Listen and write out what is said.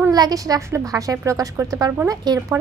লাগে সেটা আসলে ভাষায় প্রকাশ করতে পারবো না। এরপরে।